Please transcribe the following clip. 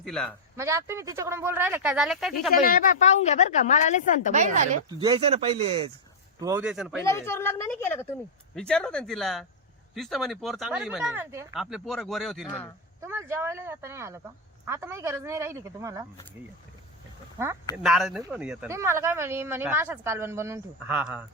तिला. म्हणजे आता तुम्ही तिच्याकडून बोल राहिले काय झाले काय तिच्या बहीण? तिच्या नाही बा, पाहून घ्या बरं का, मला लय संत बहीण झाले. अरे मग तू द्यायचं ना पहिलेच, तू होऊ द्यायचं ना पहिले. तिला विचारून लग्न नाही केलं का तुम्ही? विचारलं होतं ना तिला, तीच तर म्हणे पोर चांगली बरं, मी काय म्हणे. म्हणते? आपले पोरं गोरे होतील म्हणे. हा. तुम्हाला जेवायला आता नाही आलं का? आता माझी गरज नाही राहिली का तुम्हाला? हा. नाराज नाही कोणी येताना. तुम्ही मला काय म्हणे, म्हणे माशाच कालवण बनवून ठेवू. हा हा.